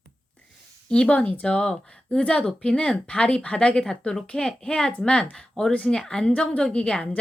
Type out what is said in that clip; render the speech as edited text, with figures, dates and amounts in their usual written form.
2번이죠. 의자 높이는 발이 바닥에 닿도록 해야지만 어르신이 안정적이게 앉아